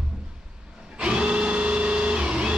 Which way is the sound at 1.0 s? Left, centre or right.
Right.